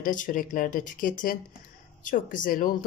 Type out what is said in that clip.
Çöreklerde tüketin. Çok güzel oldu.